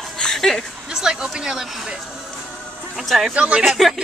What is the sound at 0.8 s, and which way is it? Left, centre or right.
Speech, centre.